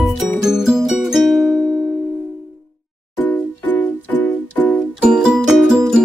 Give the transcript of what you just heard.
(no speech)